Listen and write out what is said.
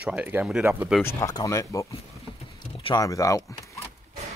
Try it again. We did have the boost pack on it, but we'll try without.